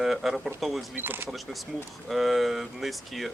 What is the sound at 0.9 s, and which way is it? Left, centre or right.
Speech, right.